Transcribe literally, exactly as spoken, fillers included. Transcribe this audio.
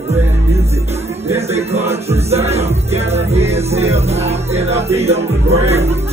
Rap music, that's that country sound. Got our heads held high and our feet on the ground.